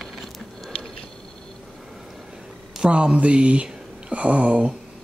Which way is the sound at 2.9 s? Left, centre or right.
Right.